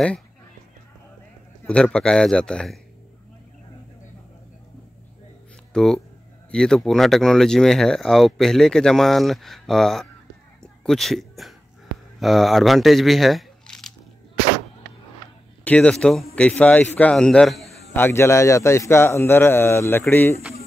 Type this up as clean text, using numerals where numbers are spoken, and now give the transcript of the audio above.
उधर पकाया जाता है। तो ये तो पुराना टेक्नोलॉजी में है और पहले के ज़मान कुछ एडवांटेज भी है। देखिए दोस्तों कैसा इसका अंदर आग जलाया जाता है। इसका अंदर लकड़ी।